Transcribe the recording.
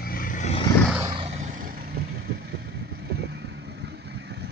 (no speech)